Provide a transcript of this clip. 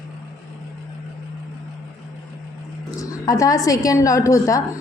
आता हा second lot होता.